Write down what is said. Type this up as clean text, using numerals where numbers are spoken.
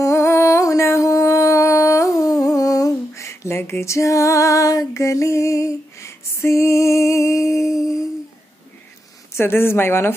Na ho, lag ja gale se. So this is my one of